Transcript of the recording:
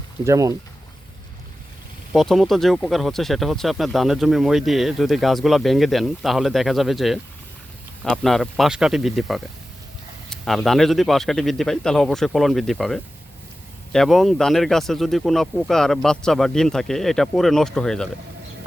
যেমন প্রথমত যে উপকার হচ্ছে সেটা হচ্ছে আপনার ধানের জমি মই দিয়ে যদি গাছগুলো ভেঙে দেন তাহলে দেখা যাবে যে আপনার পাশকাঠি বৃদ্ধি পাবে। আর ধানের যদি পাশকাঠি বৃদ্ধি পায় তাহলে অবশ্যই ফলন বৃদ্ধি পাবে। এবং ধানের গাছে যদি কোনো পোকার বাচ্চা বা ডিম থাকে এটা পরে নষ্ট হয়ে যাবে।